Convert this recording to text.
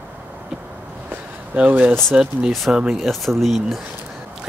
Now we are certainly farming ethylene.